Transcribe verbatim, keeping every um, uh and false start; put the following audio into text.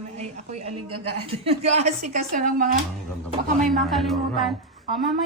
Ay, ako'y aligaga. Nag-aasikaso ng mga Ang ganda baka may makalimutan. O, mama.